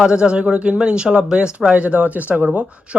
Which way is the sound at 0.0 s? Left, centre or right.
Centre.